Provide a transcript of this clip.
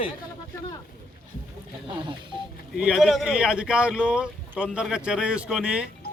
ఈ అధికారులు తొందరగా చర్య తీసుకొని.